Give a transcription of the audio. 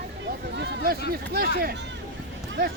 Добре, Міша, ближче, Міша, ближче! Ближче.